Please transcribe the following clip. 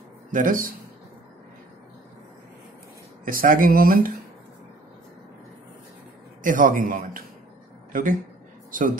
That is a sagging moment, a hogging moment. Okay, so